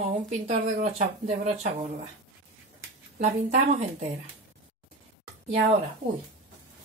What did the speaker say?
Un pintor de brocha gorda. La pintamos entera. Y ahora, uy.